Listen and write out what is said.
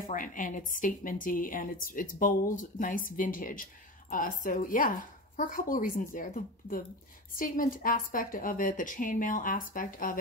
And it's statementy and it's bold, nice vintage. So yeah, for a couple of reasons there. The statement aspect of it, the chainmail aspect of